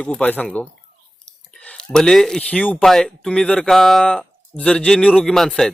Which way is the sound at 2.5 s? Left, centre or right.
Left.